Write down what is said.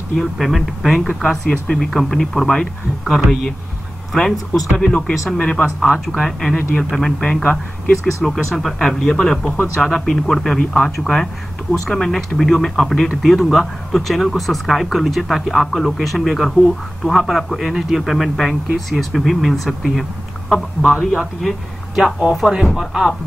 NSDL payment bank का CSP भी company provide कर रही है। फ्रेंड्स, उसका भी लोकेशन मेरे पास आ चुका है, NSDL payment bank का किस किस लोकेशन पर अवेलेबल है, बहुत ज़्यादा पिन कोड पे अभी आ चुका है, तो उसका मैं नेक्स्ट वीडियो में अपडेट दे दूंगा। तो चैनल को सब्सक्राइब कर लीजिए ताकि आपका लोकेशन भी अगर हो तो वहाँ पर आपको NSDL payment bank की CSP भी मिल सकती है। अब बारी आती है क्या ऑफर है और आप।